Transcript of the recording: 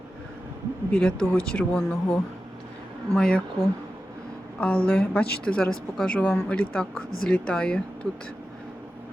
Біля того червоного маяку. Але, бачите, зараз покажу вам, літак злітає тут.